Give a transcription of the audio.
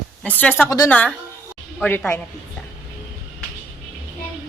Na-stress ako dun ah. Order tayo ng pizza.